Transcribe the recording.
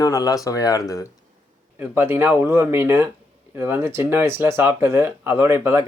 நல்லா சுவையாக இருந்தது. இது பார்த்திங்கன்னா உளுவ மீன். இது வந்து சின்ன வயசில் சாப்பிட்டது, அதோடு இப்போ தான்.